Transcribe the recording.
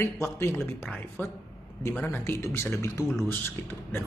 Waktu yang lebih private, di mana nanti itu bisa lebih tulus gitu. Dan